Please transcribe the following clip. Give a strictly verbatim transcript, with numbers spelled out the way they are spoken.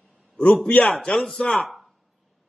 રૂપિયા, જલસા.